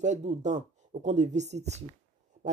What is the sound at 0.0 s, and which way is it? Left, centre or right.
Speech, right.